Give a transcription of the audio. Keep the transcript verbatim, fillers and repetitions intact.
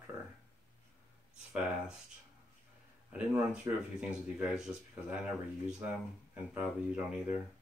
It's fast. I didn't run through a few things with you guys just because I never use them, and probably you don't either.